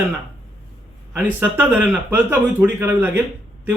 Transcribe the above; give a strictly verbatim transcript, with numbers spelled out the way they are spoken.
आणि सत्ताधाऱ्यांना पळताभुई थोडी करावी लागेल.